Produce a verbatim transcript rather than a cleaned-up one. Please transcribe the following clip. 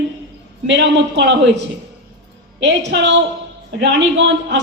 মেরামত করা হয়েছে। এছাড়াও রানীগঞ্জ।